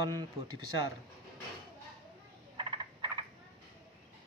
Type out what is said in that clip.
Bodi besar.